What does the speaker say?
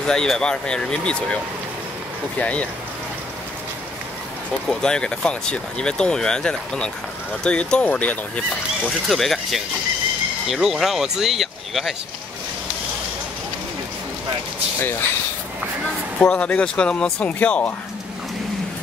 在180块钱人民币左右，不便宜。我果断又给它放弃了，因为动物园在哪都能看。我对于动物这些东西吧，不是特别感兴趣。你如果让我自己养一个还行。哎呀，不知道他这个车能不能蹭票啊？